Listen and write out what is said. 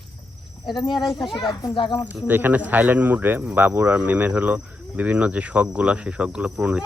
এটা নিয়ে রাইখা একদম জায়গা মতো। তো এখানে সাইলেন্ট মুডে বাবুর আর মিমের হলো বিভিন্ন যে শখগুলো, সেই শখগুলো পূরণ।